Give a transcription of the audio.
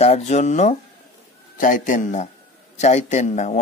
তার জন্য চাইতেন না, চাইতেন না।